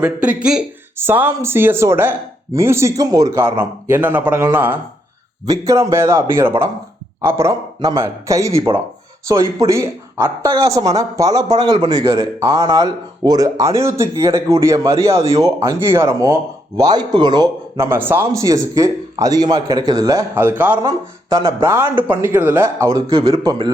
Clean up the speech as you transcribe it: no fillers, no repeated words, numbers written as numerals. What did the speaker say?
வெற்றிக்கு சாம் சிஎஸோட மியூசிக்கும் ஒரு காரணம். என்னென்ன படங்கள்னா விக்ரம் வேதா அப்படிங்கிற படம், அப்புறம் நம்ம கைதி படம். ஸோ இப்படி அட்டகாசமான பல படங்கள் பண்ணியிருக்காரு. ஆனால் ஒரு அனிருத்துக்கு கிடைக்கக்கூடிய மரியாதையோ அங்கீகாரமோ வாய்ப்புகளோ நம்ம சாம் சிஎஸ்க்கு அதிகமாக கிடைக்கிறதில்ல. அது காரணம் தன்னை பிராண்ட் பண்ணிக்கிறதுல அவருக்கு விருப்பம் இல்லை.